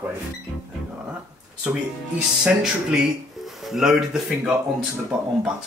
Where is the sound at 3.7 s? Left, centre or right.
Centre.